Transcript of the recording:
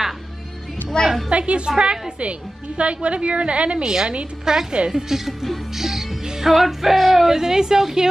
Like he's practicing. He's like, what if you're an enemy? I need to practice. I want food. Isn't he so cute?